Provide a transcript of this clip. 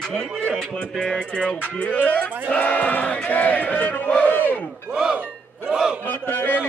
Gangue, a plateia quer o quê? Sangue! Mata ele.